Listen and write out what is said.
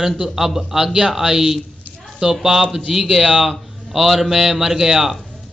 परंतु अब आज्ञा आई तो पाप जी गया और मैं मर गया।